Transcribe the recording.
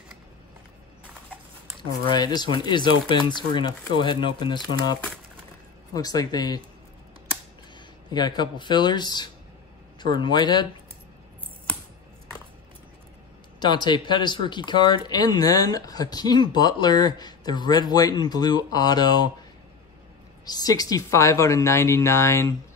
All right, this one is open, so we're going to go ahead and open this one up. Looks like they got a couple fillers. Jordan Whitehead. Dante Pettis rookie card, and then Hakeem Butler, the red, white, and blue auto, 65 out of 99.